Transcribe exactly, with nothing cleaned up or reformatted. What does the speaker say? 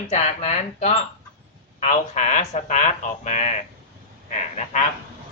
จากนั้นก็ เอาขาสตาร์ทออกมา อ่านะครับ